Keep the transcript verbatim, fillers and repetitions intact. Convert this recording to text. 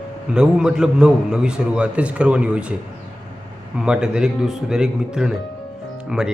નવું મતલબ નવું, નવી શરૂઆત જ કરવાની હોય છે. માટે દરેક દોસ્તો, દરેક મિત્રને મારી.